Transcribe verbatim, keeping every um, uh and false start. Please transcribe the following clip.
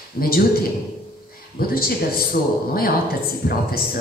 Međutim, budući da su moj otac i profesor